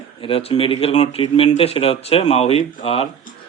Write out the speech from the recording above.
এটা হচ্ছে মেডিকেল কোনো ট্রিটমেন্টে, সেটা হচ্ছে মাওহিব আর।